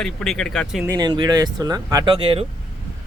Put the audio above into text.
ఇప్పుడు ఇక్కడికి వచ్చింది, నేను వీడియో చేస్తున్నా. Auto gear.